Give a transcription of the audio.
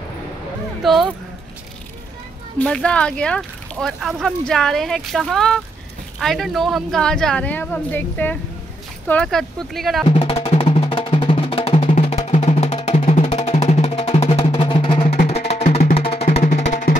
तो मज़ा आ गया। और अब हम जा रहे हैं कहाँ, I don't know हम कहाँ जा रहे हैं। अब हम देखते हैं थोड़ा कठपुतली का।